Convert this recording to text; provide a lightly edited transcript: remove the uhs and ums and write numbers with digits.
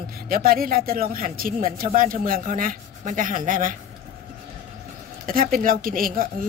เดี๋ยวปาริลาจะลองหั่นชิ้นเหมือนชาวบ้านชาวเมืองเขานะ มันจะหั่นได้ไหม แต่ถ้าเป็นเรากินเองก็